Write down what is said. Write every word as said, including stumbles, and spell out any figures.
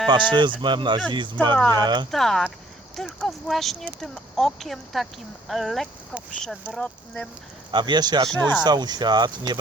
Faszyzmem, nazizmem, Tak, nie? tak. Tylko właśnie tym okiem takim lekko przewrotnym. A wiesz, jak mój Żart. sąsiad, nie.